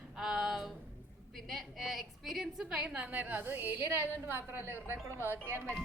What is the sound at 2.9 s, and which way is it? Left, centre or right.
A woman's voice, right.